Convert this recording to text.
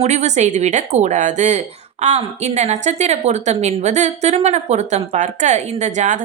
முடிவு செய்துவிடக் கூடாது. ஆம், இந்த நட்சத்திர பொருத்தம் என்பது திருமண பொருத்தம் பார்க்க இந்த ஜாதக.